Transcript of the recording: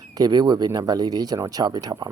KB ဝေပေးနံပါတ်လေးတွေကျွန်တော်ချပေးထားပါ။